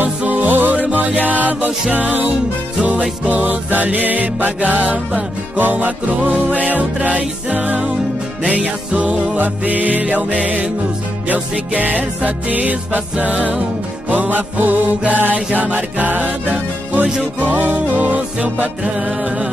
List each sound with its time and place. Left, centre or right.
0.0 s music: right